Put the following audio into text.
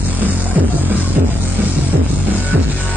(no speech)